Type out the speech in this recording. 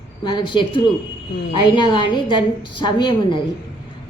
మనకు శత్రువు అయినా కానీ దాని సమయం ఉన్నది.